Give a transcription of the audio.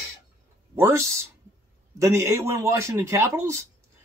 Worse than the 8-win Washington Capitals?